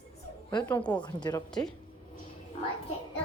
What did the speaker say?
왜 똥꼬가 간지럽지?